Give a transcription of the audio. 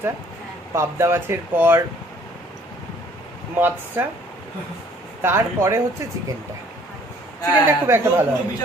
পাবদা মাছের পর মাছটা, তারপরে হচ্ছে চিকেনটা। চিকেনটা খুব একটা ভালো হয়।